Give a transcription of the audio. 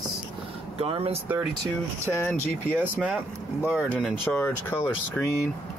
Garmin's 3210 GPS map, large and in charge, color screen.